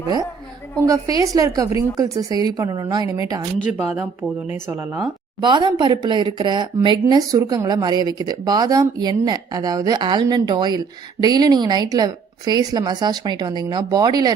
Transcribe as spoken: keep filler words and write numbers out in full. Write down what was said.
உங்கள் ஃபேஸில் இருக்க விரிங்கிள்ஸை சரி பண்ணணும்னா இனிமேட்டு அஞ்சு பாதாம் போதும்னே சொல்லலாம். பாதாம் பருப்பில் இருக்கிற மெக்னஸ் சுருக்கங்களை மறைய வைக்குது. பாதாம் எண்ணெய், அதாவது almond oil, daily நீங்கள் நைட்டில் ஃபேஸில் மசாஜ் பண்ணிட்டு வந்தீங்கன்னா பாடியில்.